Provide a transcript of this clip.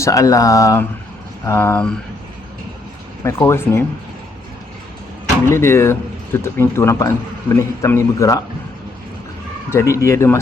Masalah microwave ni, bila dia tutup pintu, nampak benda hitam ni bergerak. Jadi dia ada.